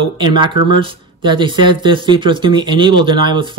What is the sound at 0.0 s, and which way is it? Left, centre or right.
Speech, centre.